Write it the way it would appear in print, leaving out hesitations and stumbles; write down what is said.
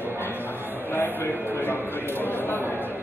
唔係佢。